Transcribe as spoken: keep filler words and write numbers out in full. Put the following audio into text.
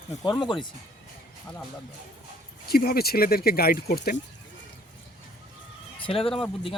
কর্ম করেছি আর আল্লাহ দয়া। কিভাবে ছেলেদেরকে গাইড করতেন? ছেলেদের আমার বুদ্ধি।